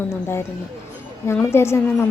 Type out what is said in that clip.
ഉണ്ടായിരുന്നു. ഞങ്ങൾ വിചാരിച്ചു എന്നാൽ.